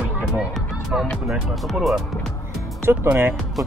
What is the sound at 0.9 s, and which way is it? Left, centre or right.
Speech, centre.